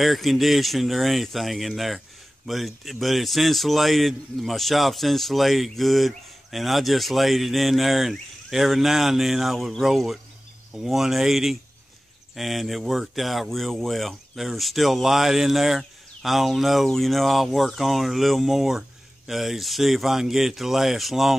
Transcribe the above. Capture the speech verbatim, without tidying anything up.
Air conditioned or anything in there, but it, but it's insulated. My shop's insulated good, and I just laid it in there, and every now and then I would roll it one eighty, and it worked out real well. There was still light in there. I don't know, you know, I'll work on it a little more, uh, see if I can get it to last long.